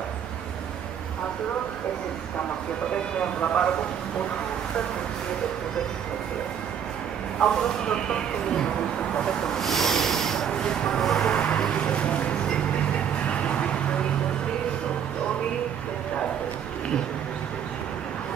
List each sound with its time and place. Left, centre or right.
3.2 s speech: left
7.3 s speech: centre
11.3 s vehicle: left
11.9 s a sound: left